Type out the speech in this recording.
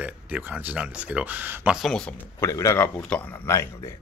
っていう感じなんですけど、まあそもそもこれ裏側ボルト穴ないので、